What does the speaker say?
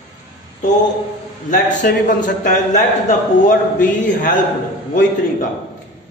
तो लेट से भी बन सकता है, let the poor be helped, वही तरीका।